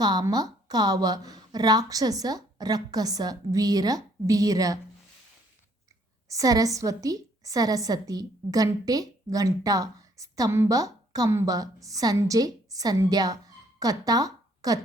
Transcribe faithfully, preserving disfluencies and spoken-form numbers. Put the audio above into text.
ಕಾಮ ಕಾವ, ರಾಕ್ಷಸ ರಕ್ಕಸ, ವೀರ ಬೀರ. ಸರಸ್ವತಿ ಸರಸತಿ, ಗಂಟೆ ಘಂಟಾ, ಸ್ತಂಭ ಕಂಬ, ಸಂಜೆ ಸಂಧ್ಯಾ, ಕಥಾ.